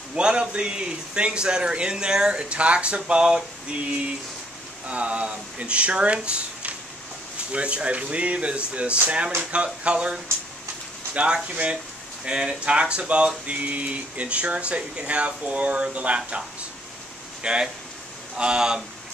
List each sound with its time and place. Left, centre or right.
0.1 s a man's voice: centre
4.8 s a man's voice: right
17.4 s speech: centre